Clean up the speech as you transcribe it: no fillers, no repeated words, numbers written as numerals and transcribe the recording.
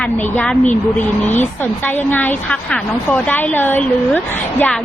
ในย่านมีนบุรีนี้สนใจยังไงทักหาน้องโฟได้เลย หรืออยาก